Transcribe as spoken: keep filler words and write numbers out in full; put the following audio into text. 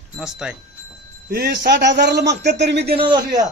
मस्त आहे. ही साठ हजाराला मागतात तरी मी देणार झालो या.